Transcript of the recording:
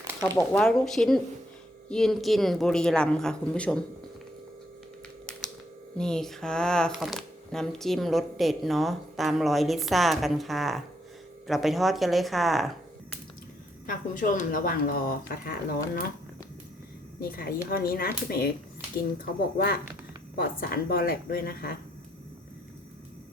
เขาบอกว่าลูกชิ้น ยืนกินบุรีรัมย์ค่ะ คุณผู้ชม นี่ค่ะเขาน้ำจิ้มรสเด็ดเนาะตามรอยลิซ่ากันค่ะ เราไปทอดกันเลยค่ะ ค่ะคุณผู้ชมระหว่างรอกระทะร้อนเนาะ นี่ค่ะยี่ห้อนี้นะที่เมย์กินเขาบอกว่าปลอดสารบอแรกด้วยนะคะ